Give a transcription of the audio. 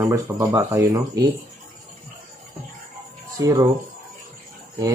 Numbers, pababa tayo, no? 8, 0,